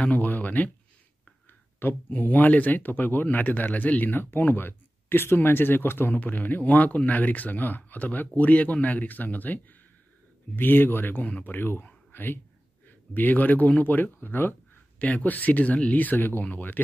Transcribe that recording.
चाहनुभयो भने उहाँले चाहिँ तपाईँको नातेदारलाई चाहिँ लिन पाउनुभयो। त्यस्तो मान्छे चाहिँ कस्तो हुनु पर्यो भने उहाँको नागरिकसँग अथवा कोरियाको नागरिकसँग चाहिँ बिहे गरेको हुनु पर्यो है, बिहे गरेको हुनु पर्यो र त्यहाँको सिटिजन लिइसकेको हुनु पर्यो।